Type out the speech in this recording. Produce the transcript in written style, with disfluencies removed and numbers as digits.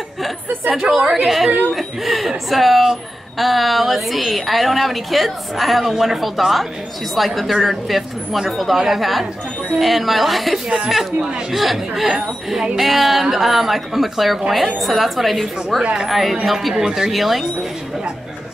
Central Oregon. So let's see. I don't have any kids. I have a wonderful dog. She's like the third or fifth wonderful dog I've had in my life. And I'm a clairvoyant, so that's what I do for work. I help people with their healing.